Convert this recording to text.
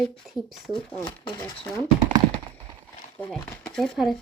Tipsów. O, zobaczyłam. Okej, dwie pary.